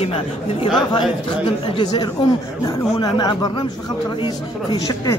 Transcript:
بالإضافة التي تخدم الجزائر أم. نحن هنا مع برنامج فخامة الرئيس في شقه.